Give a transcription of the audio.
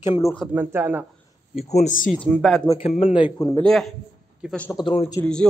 نكملوا الخدمة نتاعنا يكون ال site من بعد ما كملنا يكون مليح، كيفاش نقدروا نوتيليزيو.